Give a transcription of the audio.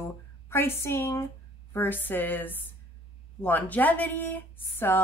Pricing versus longevity. So